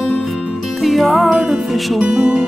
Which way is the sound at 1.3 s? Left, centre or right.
Centre.